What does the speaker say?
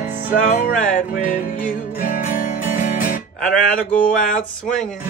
It's alright with you. I'd rather go out swinging.